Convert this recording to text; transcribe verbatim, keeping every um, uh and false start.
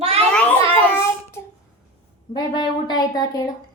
ಬಾಯ್ ಬಾಯ್. ಊಟ ಆಯ್ತಾ ಕೇಳು.